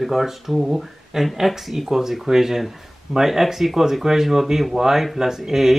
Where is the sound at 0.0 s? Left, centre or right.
Centre.